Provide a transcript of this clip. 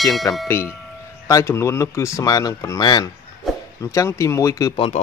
ជាង7 តើចំនួននោះគឺស្មើនឹងប៉ុន្មាន? អញ្ចឹងទី1គឺបងប្